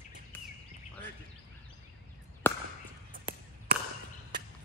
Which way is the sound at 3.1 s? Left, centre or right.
Right.